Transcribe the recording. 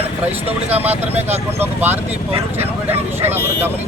క్రైస్తవుడిగా మాత్రమే కాకుండా ఒక భారతీయ పౌరుడు చనిపోయాడనే విషయాన్ని అందరూ గమనించాలి.